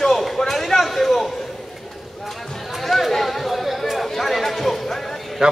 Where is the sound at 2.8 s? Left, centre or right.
Centre.